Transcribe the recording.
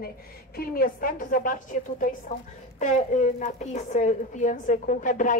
Film jest stąd, zobaczcie, tutaj są te napisy w języku hebrajskim.